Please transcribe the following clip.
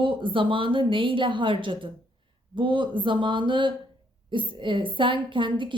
Bu zamanı neyle harcadın? Bu zamanı sen kendi